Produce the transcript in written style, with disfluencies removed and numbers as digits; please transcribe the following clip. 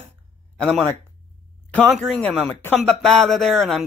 And I'm going to conquering him. I'm going to come up out of there, and I'm